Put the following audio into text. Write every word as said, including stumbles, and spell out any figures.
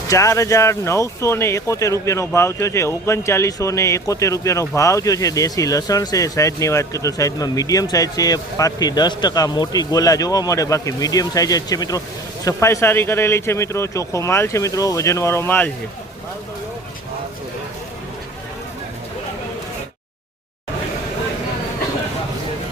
ચાર હજાર નવસો ને એકોતેર રૂપિયાનો ભાવ થયો છે. ઓગણચાલીસો ને એકોતેર રૂપિયાનો ભાવ થયો છે. દેશી લસણ છે. સાઇઝની વાત કરીએ તો સાઇઝમાં મીડિયમ સાઇઝ છે. પાંચથી દસ ટકા મોટી ગોલા જોવા મળે, બાકી મીડિયમ સાઇઝ જ છે મિત્રો. સફાઈ સારી કરેલી છે મિત્રો. ચોખ્ખો માલ છે મિત્રો, વજનવાળો માલ છે.